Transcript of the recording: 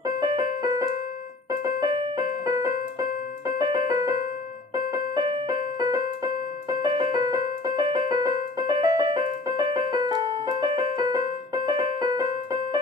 (no speech)